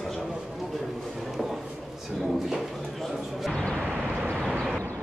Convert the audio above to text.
Selamünaleyküm.